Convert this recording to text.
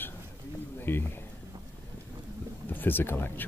the physical actual.